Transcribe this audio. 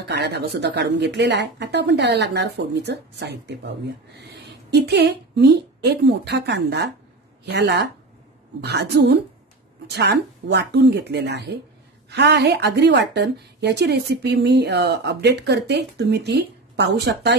काळा धागा सुद्धा काढून घेतलेला आहे. आता आपण त्याला लागणार फोडणीचं साहित्य पाहूया. इथे मी एक मोठा कांदा ह्याला भाजून छान वाटून घेतलेला आहे. हा आहे आगरी वाटण. याची रेसिपी मी अपडेट करते, तुम्ही ती पाहू शकता.